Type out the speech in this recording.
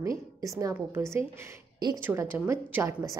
में इसमें आप ऊपर से 1 छोटा चम्मच चाट मसाला।